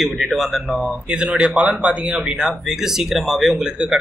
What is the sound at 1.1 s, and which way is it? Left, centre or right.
Speech, centre.